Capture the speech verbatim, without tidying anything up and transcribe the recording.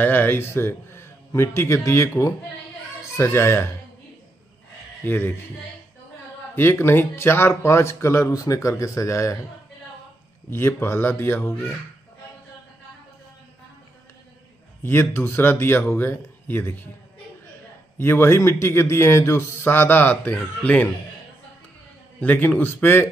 है, इस मिट्टी के दिए को सजाया है। ये देखिए, एक नहीं चार पांच कलर उसने करके सजाया है। ये पहला दिया हो गया, ये दूसरा दिया हो गया। ये देखिए, ये वही मिट्टी के दिए हैं जो सादा आते हैं, प्लेन, लेकिन उस पे।